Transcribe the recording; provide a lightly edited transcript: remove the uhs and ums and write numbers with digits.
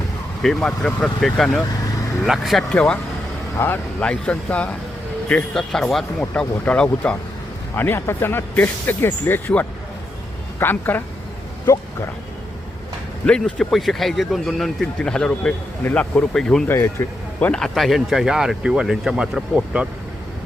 हे मात्र प्रत्येकानं लक्षात ठेवा. हा लायसन्सचा टेस्टचा सर्वात मोठा घोटाळा होता आणि आता त्यांना टेस्ट घेतल्याशिवाय काम करा, चोख करा. लई नुसते पैसे खायचे, दोन दोन आणि तीन तीन हजार रुपये आणि लाखो रुपये घेऊन जायचे. पण आता ह्यांच्या ह्या RTOवाल्यांच्या मात्र पोटात.